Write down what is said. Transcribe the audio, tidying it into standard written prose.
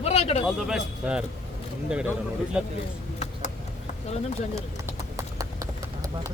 All the best. Sir, ಹಿಂದೆಗಡೆ ನೋಡಿ sir, please. ನಿಮಿಷ ಹಂಗೆ.